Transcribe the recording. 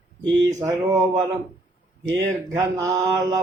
ఈ సరోవరం దీర్ఘనాళ.